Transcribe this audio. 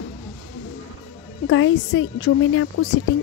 guys जो मैंने आपको सिटिंग